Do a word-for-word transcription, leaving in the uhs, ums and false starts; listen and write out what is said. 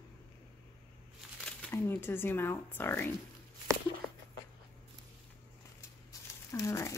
I need to zoom out, sorry. All right.